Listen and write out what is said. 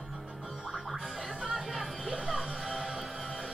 スーパークラスヒット。